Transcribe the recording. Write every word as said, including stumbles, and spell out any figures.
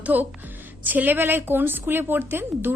কথক ছেলেবেলায় কোন স্কুলে পড়তেন?